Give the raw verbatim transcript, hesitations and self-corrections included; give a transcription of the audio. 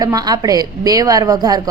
આપણે બે વાર વઘાર.